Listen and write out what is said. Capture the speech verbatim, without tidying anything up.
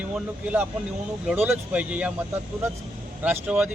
निवडणुकीला आपण निवडणूक लढवलंच पाहिजे या मतातूनच राष्ट्रवादी.